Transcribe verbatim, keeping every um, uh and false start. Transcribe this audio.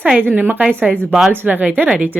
Size నిమ్మకాయ size balls లాగా అయితే రెడీ.